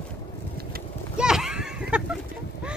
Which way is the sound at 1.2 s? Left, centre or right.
Centre.